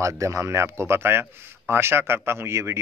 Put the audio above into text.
माध्यम हमने आपको बताया। आशा करता हूँ ये वीडियो।